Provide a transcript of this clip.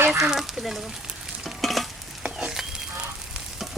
গেছে, মাছ তুলে নেবো।